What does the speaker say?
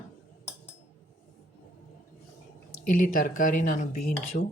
ಇಲ್ಲಿ ತರಕಾರಿ ನಾನು ಬೀನ್ಸು.